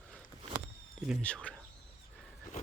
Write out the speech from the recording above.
이런 식으로.